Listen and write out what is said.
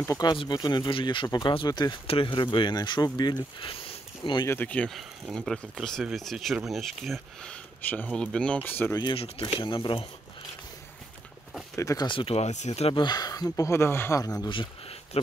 Показую, бо то не дуже є що показувати. Три гриби я знайшов білі. Ну, є такі, наприклад, красиві ці червонячки, ще голубінок, сироїжок, тих я набрав. Та й така ситуація. Треба, ну, погода гарна дуже. Треба.